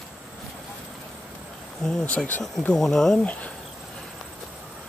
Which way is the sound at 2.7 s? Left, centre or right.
Centre.